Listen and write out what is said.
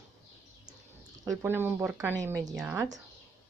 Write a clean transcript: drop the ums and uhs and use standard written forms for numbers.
Îl punem în borcane imediat.